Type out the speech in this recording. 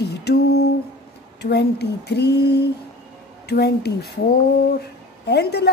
2, 23, 24 and the